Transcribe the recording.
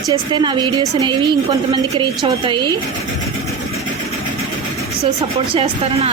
చేస్తే నా వీడియోస్ అనేవి ఇంకొంతమందికి రీచ్ అవుతాయి. సో సపోర్ట్ చేస్తారని.